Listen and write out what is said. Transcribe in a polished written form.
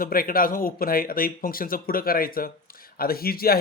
Bracket अजून open आहे. आता ही फंक्शनचं पुढं करायचं. आता ही जी आहे.